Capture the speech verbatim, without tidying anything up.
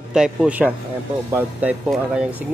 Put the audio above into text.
Type po siya. Ayan po, bulb type po ang kanyang signal.